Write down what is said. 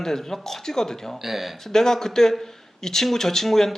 커지거든요. 네. 그래서 내가 그때 이 친구 저 친구한테.